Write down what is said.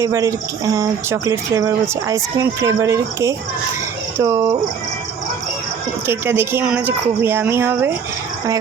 ফ্লেভারের, chocolate flavour বলছে, ice cream ফ্লেভারের কেক। তো কেকটা দেখেই মনে হচ্ছে খুব ইয়ামি হবে। আমি।